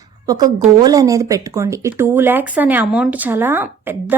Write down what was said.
ఒక గోల్ అనేది పెట్టుకోండి. ఈ 2 lakhs అనే అమౌంట్ చాలా పెద్ద